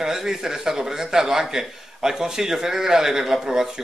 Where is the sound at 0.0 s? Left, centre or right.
Centre.